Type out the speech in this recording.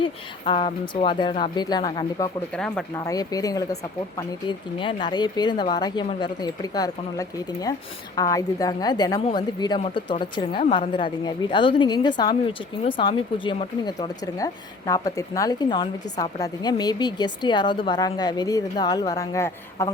So அதை நான் அப்டேட்டில் நான் கண்டிப்பாக கொடுக்குறேன். பட் நிறைய பேர் எங்களுக்கு சப்போர்ட் பண்ணிகிட்டே இருக்கீங்க. நிறைய பேர் இந்த வாராகி அம்மன் விரதம் எப்படிக்கா இருக்கணும்லாம் கேட்டீங்க. இதுதாங்க, தினமும் வந்து வீடை மட்டும் தொடச்சிருங்க, மறந்துடாதீங்க. வீடு, அதாவது நீங்கள் எங்கே சாமி வச்சுருக்கீங்களோ சாமி பூஜையை மட்டும் நீங்கள் தொடச்சிருங்க. 48 நாளைக்கு நான்வெஜ் சாப்பிடாதீங்க. மேபி கெஸ்ட்டு யாராவது வராங்க, வெளியே இருந்து ஆள் வராங்க, அவங்க.